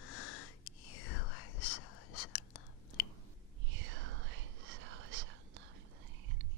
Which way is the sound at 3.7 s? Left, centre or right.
Right.